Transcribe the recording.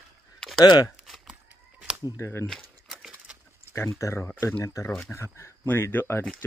เออ เดินกันตลอด เอิ้นกันตลอดนะครับ มื้อนี้เดี๋ยวเจ